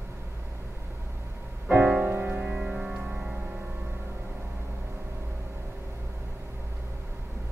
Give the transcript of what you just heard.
(no speech)